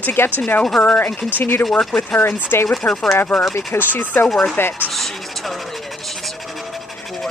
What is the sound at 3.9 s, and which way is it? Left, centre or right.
Speech, left.